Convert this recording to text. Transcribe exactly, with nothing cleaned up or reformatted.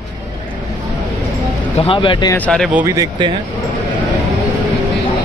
कहाँ बैठे हैं सारे वो भी देखते हैं।